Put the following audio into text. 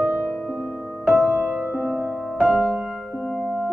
(no speech)